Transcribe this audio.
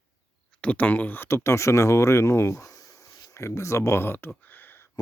Хто б там що не говорив, ну, якби забагато.